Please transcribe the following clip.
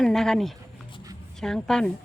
นะคะนี่ ช้างปั้น